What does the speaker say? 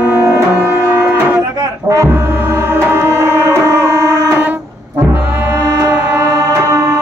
कलाकार.